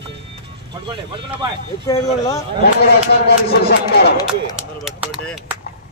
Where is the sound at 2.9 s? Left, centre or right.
Left.